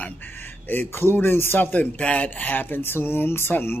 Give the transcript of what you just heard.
Including something bad happened to him, something